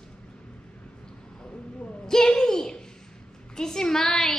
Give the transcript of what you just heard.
Gimme! This is mine.